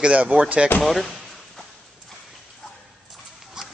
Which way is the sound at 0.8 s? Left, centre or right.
Centre.